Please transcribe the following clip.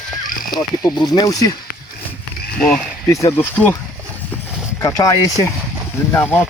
Трохи побруднився, бо після дощу качається, земля мокра.